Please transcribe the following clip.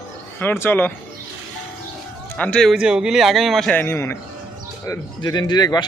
ওর চলো আন্টি, ওই যে ওগুলি আগামী মাসে আইনি মনে, যেদিন ডিরেক্ট বাসা।